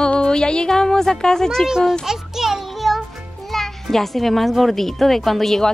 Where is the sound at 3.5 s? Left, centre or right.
Centre.